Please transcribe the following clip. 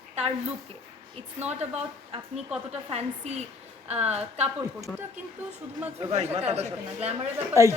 তার লুকে। It's not about আপনি কতটা ফ্যান্সি কাপড় পরছেন, কিন্তু শুধুমাত্র পোশাক আশাকে না, গ্ল্যামারের ব্যাপারটা।